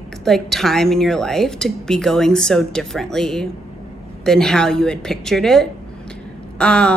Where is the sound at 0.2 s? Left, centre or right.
Centre.